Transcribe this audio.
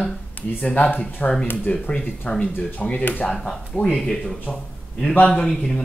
Is not determined, predetermined, 정해져 있지 않다. 또 얘기했죠, 그렇죠? 일반적인 기능은.